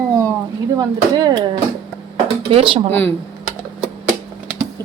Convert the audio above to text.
இது வந்துட்டு பேரிச்சம்பழம்.